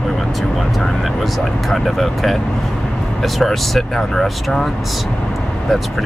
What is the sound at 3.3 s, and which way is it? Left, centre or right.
Speech, centre.